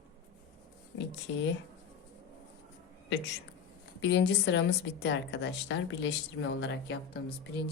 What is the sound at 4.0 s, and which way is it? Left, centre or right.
A woman's voice, left.